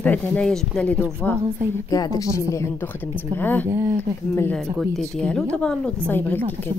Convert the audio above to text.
بعد هنايا جبنا les devoirs، كاع داكشي اللي عنده خدمت معاه، كمل ال goûter ديالو. دابا غنوض نصايب غير الكيكه.